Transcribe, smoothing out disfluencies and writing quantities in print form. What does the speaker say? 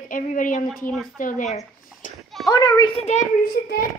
Everybody on the team is still there. Oh no, Reese is dead, Reese is dead.